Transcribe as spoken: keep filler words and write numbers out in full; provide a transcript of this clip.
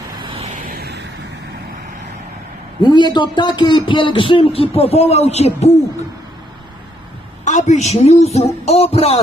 Nie do takiej pielgrzymki powołał cię Bóg, abyś niósł obraz.